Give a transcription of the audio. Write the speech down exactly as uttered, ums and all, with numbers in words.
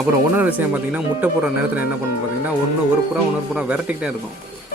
அப்புறம் இன்னொரு விஷயம் பார்த்தீங்கன்னா, முட்டை போடுற நேரத்தில் என்ன பண்ணணும் பார்த்தீங்கன்னா, ஒன்று ஒரு புறா இன்னொரு புறா விரட்டிக்கிட்டே இருக்கும்.